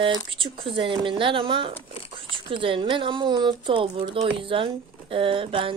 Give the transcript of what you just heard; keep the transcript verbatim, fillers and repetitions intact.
Küçük kuzeniminler ama küçük kuzenimin ama unuttu o burada. O yüzden e, ben.